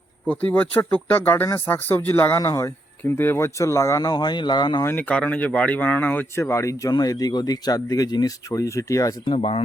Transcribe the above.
প্রতি বছর টুকটাক গার্ডেনে শাকসবজি লাগানো হয়, কিন্তু এবছর লাগানো হয়নি। কারণ এই যে বাড়ি বানানো হচ্ছে, বাড়ির জন্য এদিক ওদিক চারদিকে জিনিস ছড়িয়ে ছিটিয়ে আছে, বানানো।